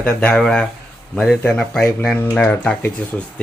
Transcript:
त्या 10 वेळा मध्ये त्यांना पाईपलाईनला टाकायची सुचते.